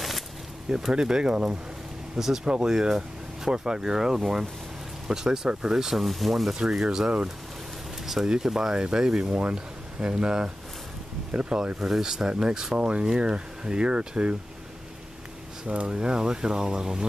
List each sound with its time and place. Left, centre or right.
0.9 s speech: right
2.1 s speech: centre
5.9 s speech: centre
6.5 s speech: right
9.2 s speech: right
11.8 s speech: centre
12.7 s speech: right
13.0 s speech: right
15.6 s speech: right
16.0 s speech: right